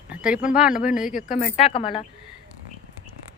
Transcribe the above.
तरी पण भावना बहिणी, एक एक कमेंट टाका मला.